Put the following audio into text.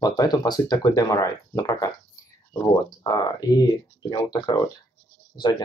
Вот, поэтому, по сути, такой demo ride на прокат. Вот. И у него вот такая вот задняя.